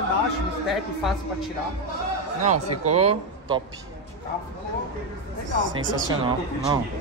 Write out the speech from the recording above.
Embaixo, um step fácil pra tirar. Não, ficou top. Sensacional. Não.